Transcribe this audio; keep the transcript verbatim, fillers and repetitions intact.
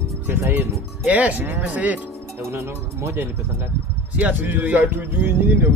Pesa yenu? Yes, ni pesa yetu. Eh, una moja ni pesa ngapi? Si hatujui. Hatujui, nyinyi ndio.